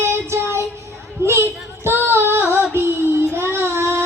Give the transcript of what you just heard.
যায় নিত্য অবিরাম।